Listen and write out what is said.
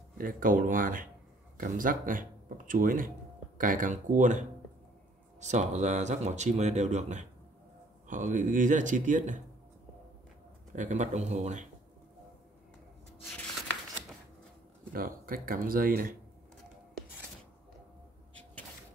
Đây là cầu loa này, cắm rắc này, bắp chuối này, cài càng cua này, sỏ ra rắc mỏ chim này đều được này. Họ ghi rất là chi tiết này. Đây là cái mặt đồng hồ này. Đó, cách cắm dây này.